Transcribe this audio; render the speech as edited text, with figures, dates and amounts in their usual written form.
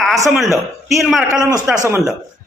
असं म्हणलं, 3 मार्काला नुसतं असं म्हणलं.